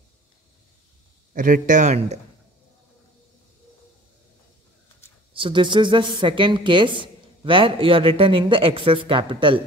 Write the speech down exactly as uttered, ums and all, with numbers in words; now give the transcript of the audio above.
Returned. So this is the second case where you are returning the excess capital.